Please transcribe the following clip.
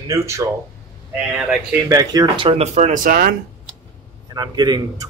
Neutral. And I came back here to turn the furnace on, and I'm getting